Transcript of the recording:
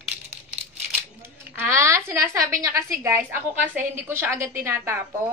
Ah, sinasabi niya kasi guys, ako kasi hindi ko siya agad tinatapon.